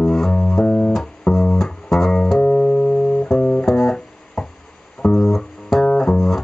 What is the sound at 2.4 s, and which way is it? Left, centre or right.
Music, left.